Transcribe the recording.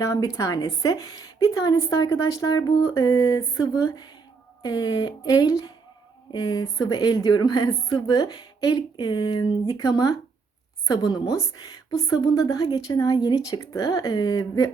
Bir tanesi. Bir tanesi de arkadaşlar bu sıvı el diyorum, sıvı el yıkama sabunumuz. Bu sabun da daha geçen ay yeni çıktı ve